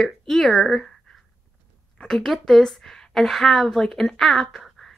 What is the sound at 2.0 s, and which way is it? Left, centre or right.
A woman's voice, centre.